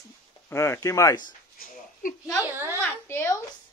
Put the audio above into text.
Ah, quem mais? Rian. Matheus.